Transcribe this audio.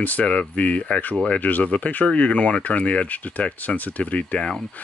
Instead of the actual edges of the picture, you're going to want to turn the edge detect sensitivity down.